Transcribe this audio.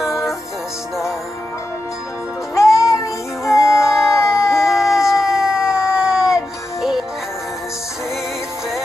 With us now. Very good. Safe.